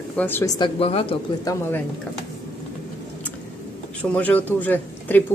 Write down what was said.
У вас щось так багато, а плита маленька. Що, може, ото вже три.